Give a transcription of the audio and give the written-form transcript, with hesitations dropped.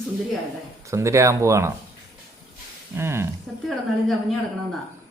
സുന്ദരിയാകട്ടെ. സുന്ദരിയാകാൻ പോവാണോ? ചത്ത് കിടന്നാലും ചമഞ്ഞ് കിടക്കണമെന്നാ.